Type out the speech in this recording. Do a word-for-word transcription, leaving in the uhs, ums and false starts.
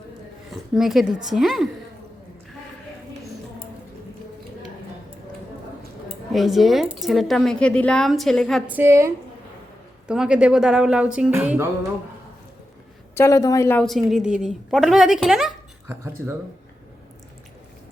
মেখে দিচ্ছি। হ্যাঁ, এই যে ছেলেটা মেখে দিলাম, ছেলে খাচ্ছে। তোমাকে দেবো, দাঁড়াও, লাউ চিংড়ি। দাও দাও দাও। চলো তোমায় লাউ চিংড়ি দিয়ে দিই। পটল ভাজা দিয়ে খেলে না? খা- খাচ্ছি, দাও।